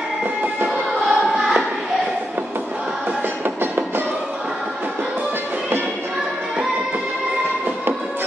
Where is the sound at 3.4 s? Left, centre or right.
Right.